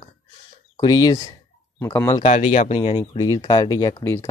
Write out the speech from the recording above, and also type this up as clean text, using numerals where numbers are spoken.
Cruise मुकम्मल कर रही है अपनी, यानी क्रूज़ कर रही है। क्रूज़।